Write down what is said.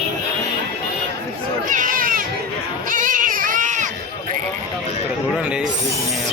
ఇక్కడ చూడండి వీటిని.